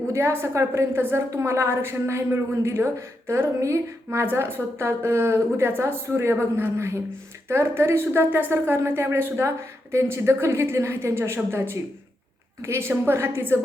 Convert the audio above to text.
उद्या सकाळपर्यंत जर तुम्हाला आरक्षण नाही मिळवून दिलं तर मी माझा स्वतः उद्याचा सूर्य बघणार नाही. तर तरीसुद्धा त्या सरकारनं त्यावेळेसुद्धा त्यांची दखल घेतली नाही त्यांच्या शब्दाची, की 100 हत्तीचं.